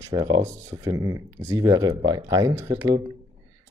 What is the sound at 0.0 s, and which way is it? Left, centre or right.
Speech, centre.